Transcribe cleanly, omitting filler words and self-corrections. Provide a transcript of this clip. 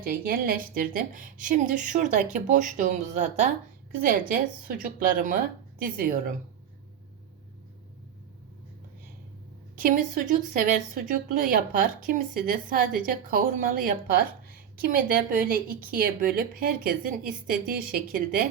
Yerleştirdim. Şimdi şuradaki boşluğumuza da güzelce sucuklarımı diziyorum. Kimi sucuk sever sucuklu yapar, kimisi de sadece kavurmalı yapar. Kimi de böyle ikiye bölüp herkesin istediği şekilde.